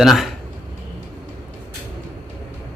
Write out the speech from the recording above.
Na.